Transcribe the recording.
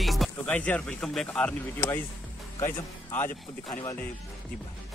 तो गाइस यार welcome back our new video guys. Guys हम आज आपको दिखाने वाले हैं बहुत ही।